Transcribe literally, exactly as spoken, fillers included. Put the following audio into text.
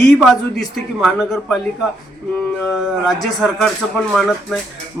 ही बाजू दिसते की महानगरपालिका अं, राज्य सरकारचं पण मानत नाही.